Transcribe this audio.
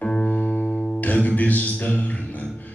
Так бездарно.